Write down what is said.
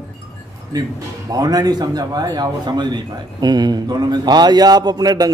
अपनी भावना नहीं समझा पाए या वो समझ नहीं पाए, दोनों में से। हाँ, या आप अपने ढंग।